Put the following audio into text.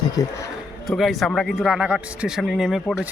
থেকে। তো গাইস, আমরা কিন্তু রানাঘাট স্টেশনে নেমে পড়েছি।